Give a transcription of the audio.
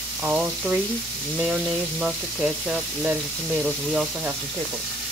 All three: mayonnaise, mustard, ketchup, lettuce, and tomatoes. And we also have some pickles.